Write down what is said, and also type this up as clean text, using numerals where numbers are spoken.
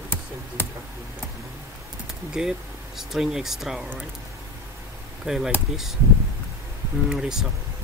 Get string extra, alright. Okay, like this. Result.